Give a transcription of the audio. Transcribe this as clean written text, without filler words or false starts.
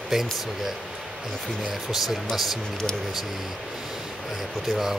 Penso che alla fine fosse il massimo di quello che si poteva.